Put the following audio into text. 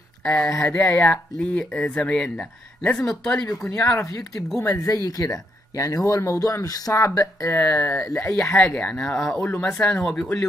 هدايا لزمايلنا. لازم الطالب يكون يعرف يكتب جمل زي كده، يعني هو الموضوع مش صعب لأي حاجة. يعني هقول له مثلا، هو بيقول لي.